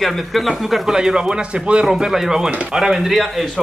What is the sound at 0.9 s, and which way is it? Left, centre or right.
Speech, centre.